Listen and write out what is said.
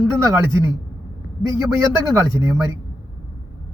എന്തെന്നാ കളിച്ചിന്? എന്തെങ്കിലും കളിച്ചിന് ഇവന്മാര്?